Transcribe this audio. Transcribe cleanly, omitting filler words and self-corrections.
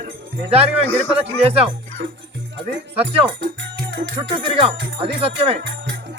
నిజానికి మేము గిరి ప్రదక్షిణ చేశాం, అది సత్యం. చుట్టూ తిరిగాం, అది సత్యమే.